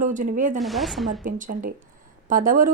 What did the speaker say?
రోజు నివేదనగా సమర్పించండి. 10వ.